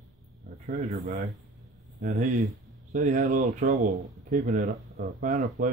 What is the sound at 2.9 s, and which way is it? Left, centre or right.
Speech, right.